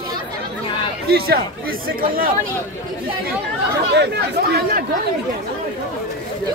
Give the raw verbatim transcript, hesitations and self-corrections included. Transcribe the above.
Kisha, this second lap. I'm not going again.